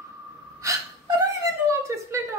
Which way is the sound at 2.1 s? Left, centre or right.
Right.